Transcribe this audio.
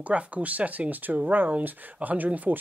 Graphical settings to around 140